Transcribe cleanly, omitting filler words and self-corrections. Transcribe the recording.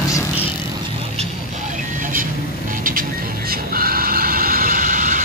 Was brought to you by FM 92.4.